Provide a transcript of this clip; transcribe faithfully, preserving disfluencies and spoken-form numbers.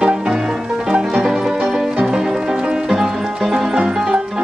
(no speech)